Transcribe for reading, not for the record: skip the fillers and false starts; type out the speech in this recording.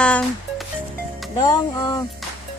Dong, oh.